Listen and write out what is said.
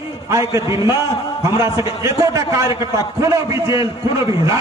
आइ के दिन में हमरा सबके एकोटा कार्यकर्ता कोनो भी जेल कोनो भी।